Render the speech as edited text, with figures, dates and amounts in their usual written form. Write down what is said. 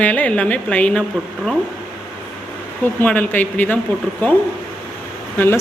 மேலே எல்லாமே ப்ளைனாக போட்டுறோம். ஹூக் மாடல் கைப்பிடி தான் போட்டிருக்கோம். நல்லா.